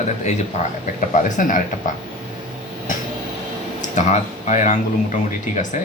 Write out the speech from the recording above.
এই যে পা, একটা পা দেখছেন, আর একটা পা। তো হাত পায়ের আঙ্গুল মোটামুটি ঠিক আছে।